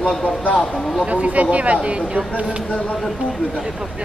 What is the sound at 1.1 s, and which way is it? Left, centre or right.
Speech, right.